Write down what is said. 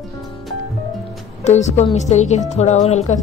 तो इसको हम इस तरीके से थोड़ा और हल्का।